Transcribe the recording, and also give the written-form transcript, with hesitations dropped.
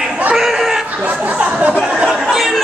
You